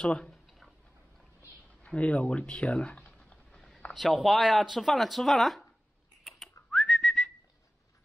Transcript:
吃吧。哎呀，我的天呐，小花呀，吃饭了，吃饭了。